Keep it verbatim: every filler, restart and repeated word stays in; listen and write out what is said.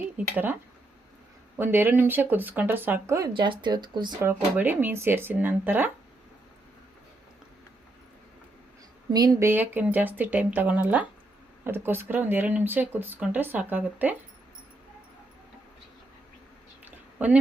ಈ ಥರ ಒಂದೆರಡು ನಿಮಿಷ ಕುದಿಸ್ಕೊಂಡ್ರೆ ಸಾಕು, ಜಾಸ್ತಿ ಹೊತ್ತು ಕುದಿಸ್ಕೊಳಕ್ಕೆ ಹೋಗಬೇಡಿ. ಮೀನು ಸೇರಿಸಿದ ನಂತರ ಮೀನು ಬೇಯೋಕ್ಕೇನು ಜಾಸ್ತಿ ಟೈಮ್ ತಗೊಳಲ್ಲ, ಅದಕ್ಕೋಸ್ಕರ ಒಂದು ಎರಡು ನಿಮಿಷ ಕುದಿಸ್ಕೊಂಡ್ರೆ ಸಾಕಾಗುತ್ತೆ. ಒಂದು.